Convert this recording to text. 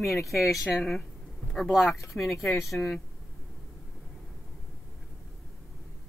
Communication or blocked communication.